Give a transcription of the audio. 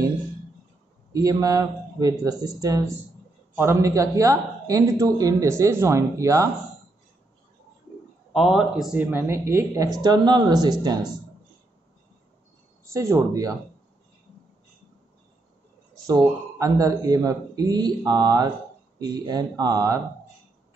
EMF with resistance, और हमने क्या किया, and to and इसे ज्वाइन किया और इसे मैंने एक एक्सटर्नल रेसिस्टेंस से जोड़ दिया। सो अंदर EMF E R E N R।